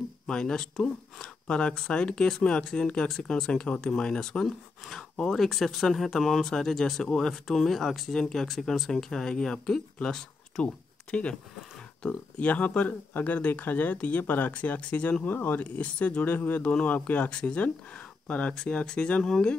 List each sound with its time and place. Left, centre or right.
0.3 s speech: centre